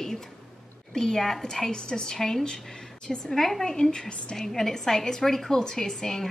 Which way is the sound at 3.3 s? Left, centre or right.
Centre.